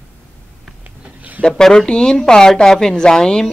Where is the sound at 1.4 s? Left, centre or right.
Centre.